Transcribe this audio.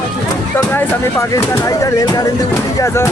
તો ગાઈસ, અમે પાકિસ્તાન આવી ગયા, રેલગાડીથી ઉતરી ગયા છે.